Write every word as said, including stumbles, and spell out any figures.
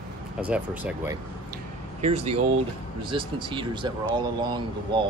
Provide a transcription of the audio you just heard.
How's that for a segue? Here's the old resistance heaters that were all along the wall.